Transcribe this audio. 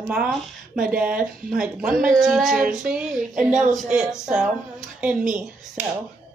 Mom, my dad, one of my teachers, and that was it. So, and me. So.